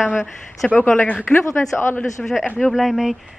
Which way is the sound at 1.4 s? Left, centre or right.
Left.